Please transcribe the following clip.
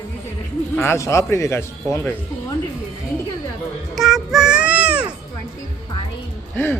Shop review కాదు, phone review. Phone review ఇంటికి వెళ్ళి 25.